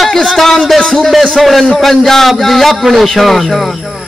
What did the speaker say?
پاکستان دے صوبے سوہنے، پنجاب دی اپنی شان۔